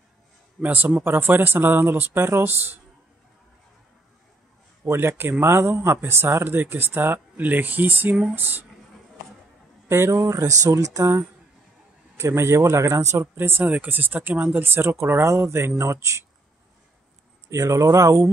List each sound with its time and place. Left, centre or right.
0.6 s speech: right
4.8 s speech: right
9.8 s speech: right
10.2 s speech: right
12.2 s speech: right
13.2 s speech: right
13.7 s speech: right
14.6 s speech: right
17.5 s speech: right